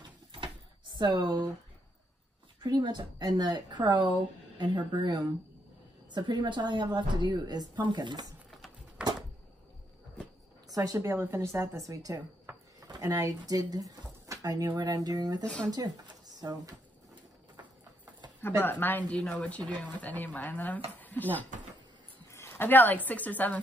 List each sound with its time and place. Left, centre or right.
0.9 s a woman's voice: right
2.6 s a woman's voice: right
8.5 s a sound: centre
10.7 s speech: right
11.1 s a woman's voice: right
14.7 s a woman's voice: right
15.4 s speech: centre
16.3 s speech: right
18.4 s speech: left
22.3 s a sound: left
23.0 s speech: left